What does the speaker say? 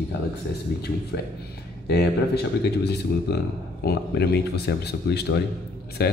Galaxy S21 FE. Para fechar aplicativos em segundo plano, vamos lá. Primeiramente você abre sua Play Store, certo?